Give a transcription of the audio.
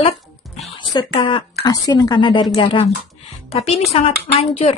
Serta asin karena dari garam. Tapi ini sangat manjur.